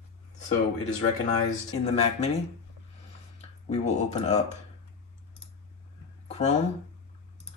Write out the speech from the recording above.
So it is recognized in the Mac Mini. We will open up Chrome.